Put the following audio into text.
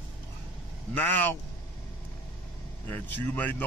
Now that you may know.